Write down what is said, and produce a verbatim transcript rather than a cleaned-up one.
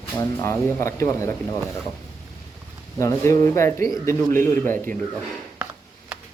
One, അത് ഞാൻ correct പറഞ്ഞുതരാം, പിന്നെ പറഞ്ഞുതരാം കേട്ടോ. ഇതാണ് ഇത് ഒരു ബാറ്ററി. ഇതിന്റെ ഉള്ളിൽ ഒരു ബാറ്ററി ഉണ്ട് കേട്ടോ.